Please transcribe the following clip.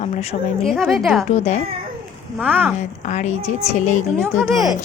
আমরা সবাই মিলে। তো দুটো দেয়। মা। আর এই যে ছেলে এগুলো তো ধরার।